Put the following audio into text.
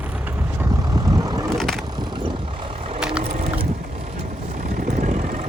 (no speech)